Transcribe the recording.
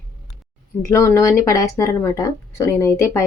ఇంట్లో ఉన్నవన్నీ పడేస్తున్నారనమాట. సో నేనైతే పై